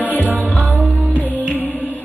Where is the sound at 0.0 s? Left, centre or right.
Left.